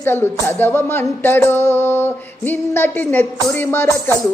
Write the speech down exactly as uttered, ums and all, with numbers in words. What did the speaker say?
చదవమంటడో, నిన్నటి నెత్తురి మరకలు.